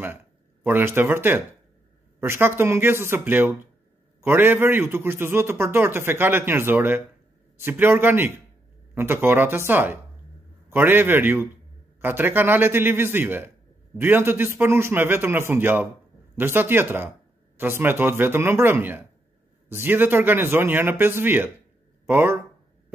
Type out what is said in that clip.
Por është e vërtetë. Për shkak të mungesës së plehut, Koreja e Veriut u kushtëzua të përdorte fekalet njerëzore si pleh organik në të korrat e saj. Koreja e Veriut ka tre kanale televizive, dy janë të disponueshme vetëm në fundjavë, ndërsa tjetra transmetohet vetëm në mbrëmje. Zgjedhjet organizohen një herë në 5 vjet, por.